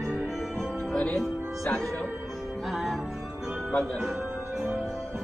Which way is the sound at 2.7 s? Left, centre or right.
Centre.